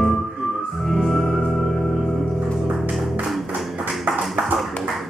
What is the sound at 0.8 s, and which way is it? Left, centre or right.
Organ, centre.